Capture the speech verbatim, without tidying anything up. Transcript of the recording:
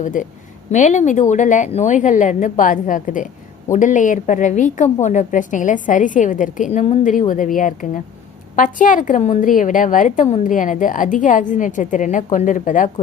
மேலும் இது உடலை நோய்கள்ல இருந்து பாதுகாக்குது. உடலில் ஏற்படுற வீக்கம் போன்ற பிரச்சனைகளை சரி செய்வதற்கு இந்த முந்திரி உதவியாக இருக்குங்க. பச்சையாக இருக்கிற முந்திரியை விட வறுத்த முந்திரியானது அதிக ஆக்சிஜனேற்ற திறனை கொண்டிருப்பதாக.